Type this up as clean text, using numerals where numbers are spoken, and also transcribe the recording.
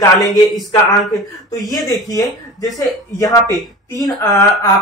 निकालेंगे इसका अंक। तो ये देखिए, जैसे यहाँ पे तीन।